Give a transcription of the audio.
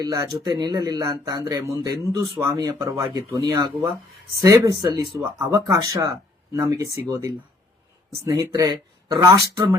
ಜೊತೆ ನಿಲ್ಲಲಿಲ್ಲ ಅಂತ ಅಂದ್ರೆ ಮುಂದೆಂದೂ ಸ್ವಾಮಿಯ ಪರವಾಗಿ ಧ್ವನಿಯಾಗುವ, ಸೇವೆ ಸಲ್ಲಿಸುವ ಅವಕಾಶ ನಮಗೆ ಸಿಗೋದಿಲ್ಲ. ಸ್ನೇಹಿತರೆ, ರಾಷ್ಟ್ರ.